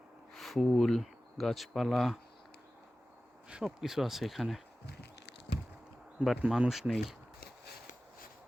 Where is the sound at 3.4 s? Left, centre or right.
Centre.